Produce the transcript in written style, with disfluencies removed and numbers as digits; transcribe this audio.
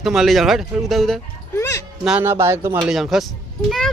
તો મારે લઈ જવાનું. હટ, ઉધર ઉધર. ના ના, બાઇક તો મારે લઈ જવાનું. ખસ.